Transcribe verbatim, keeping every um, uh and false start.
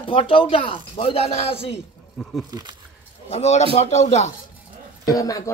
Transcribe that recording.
Photo ଉଠା ବୈଦାନା ଆସି, ତମେ ଗୋଟେ ଫଟୋ ଉଠା। ମାଙ୍କଡ଼।